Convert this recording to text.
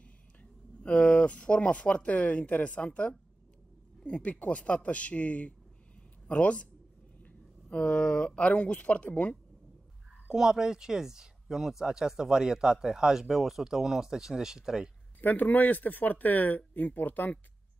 Forma foarte interesantă, un pic costată și roz. Are un gust foarte bun. Cum apreciezi, Ionuț, această varietate HB 101-153? Pentru noi este foarte important.